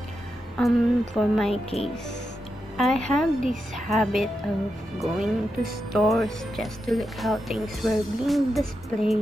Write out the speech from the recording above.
For my case, I have this habit of going to stores just to look how things were being displayed.